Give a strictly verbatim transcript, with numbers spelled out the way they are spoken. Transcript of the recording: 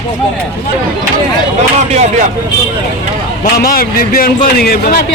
மாமா, இப்படி இப்படி அனுப்பாதீங்க. இப்படி.